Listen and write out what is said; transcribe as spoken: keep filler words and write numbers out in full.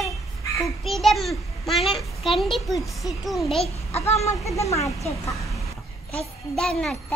കുപ്പിന്റെ മണം കണ്ടുപിടിച്ചിട്ടുണ്ട്. അപ്പൊ നമുക്കിത് മാറ്റി വെക്കാം. ഇതാണ് അടുത്ത.